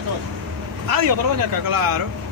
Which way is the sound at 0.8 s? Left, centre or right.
Right.